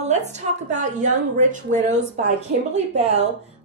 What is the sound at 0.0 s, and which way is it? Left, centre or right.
A woman's voice, right.